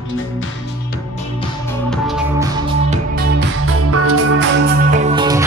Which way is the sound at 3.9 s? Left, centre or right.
Right.